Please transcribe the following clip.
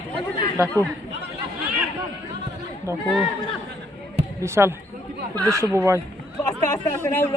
ডাকু ডাকু বিশাল উদ্দেশ্য বুবাই।